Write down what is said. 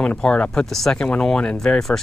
Coming apart, I put the second one on, and very first